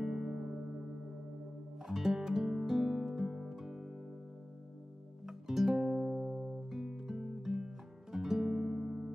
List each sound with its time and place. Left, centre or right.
0.0 s music: centre
1.9 s music: centre
5.2 s music: centre